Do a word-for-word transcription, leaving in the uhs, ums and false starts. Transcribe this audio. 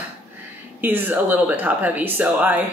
He's a little bit top heavy, so I